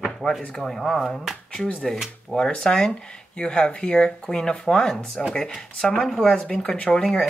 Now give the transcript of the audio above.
What is going on? Tuesday, water sign. You have here Queen of Wands, okay? Someone who has been controlling your